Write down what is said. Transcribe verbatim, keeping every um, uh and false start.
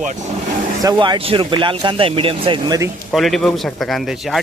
सव्वा आठशे रुपये लाल कांदा आहे मीडियम साईज मध्ये. क्वालिटी बघू शकता कांद्याची. आठ.